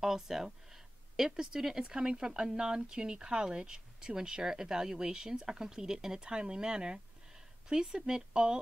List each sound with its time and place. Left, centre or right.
0.0 s speech: centre